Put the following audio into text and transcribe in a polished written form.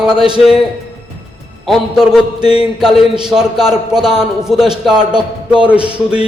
বাংলাদেশে অন্তর্বর্তীকালীন সরকার প্রধান উপদেষ্টা ডক্টর